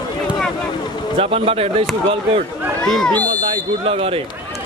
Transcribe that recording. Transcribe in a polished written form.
जापानबाट हेर्दैछु गलकोट टिम विमल दाई good luck अरे।